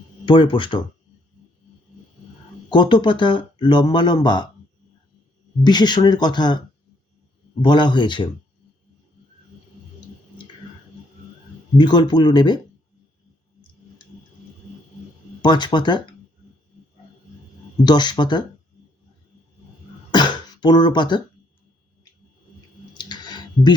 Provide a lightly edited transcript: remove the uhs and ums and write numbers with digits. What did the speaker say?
পরের প্রশ্ন, কত পাতা লম্বা লম্বা বিশেষণের কথা বলা হয়েছে? বিকল্পগুলো নেবে, 5 পাতা, 10 পাতা, 15 পাতা, 20।